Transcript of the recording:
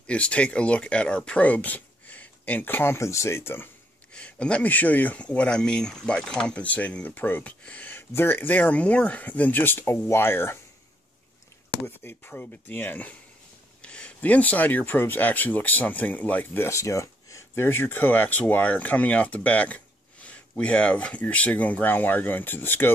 is take a look at our probes and compensate them. And let me show you what I mean by compensating the probes. They are more than just a wire with a probe at the end. The inside of your probes actually looks something like this. You know, there's your coaxial wire coming out the back. We have your signal and ground wire going to the scope.